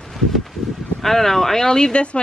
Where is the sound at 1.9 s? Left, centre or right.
Left.